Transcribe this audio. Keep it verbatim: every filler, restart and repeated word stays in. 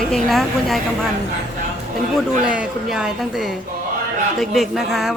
เองนะคุณยายคำพันธ์ เป็นผู้ดูแลคุณยายตั้งแต่ เด็กๆนะคะ